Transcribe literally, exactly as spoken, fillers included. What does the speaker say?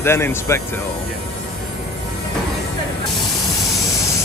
Then inspect it all. Yeah.